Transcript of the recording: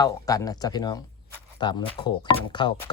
ากันนะจ๊ะพี่น้อง ตำแล้วโขลกให้มันเข้า